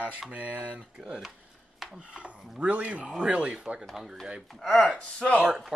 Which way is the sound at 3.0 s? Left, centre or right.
Centre.